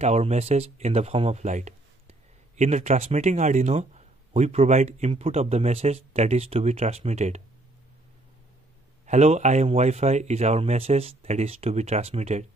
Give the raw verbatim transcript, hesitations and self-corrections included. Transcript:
Our message in the form of light. In the transmitting Arduino, we provide input of the message that is to be transmitted. Hello, I am Wi-Fi is our message that is to be transmitted.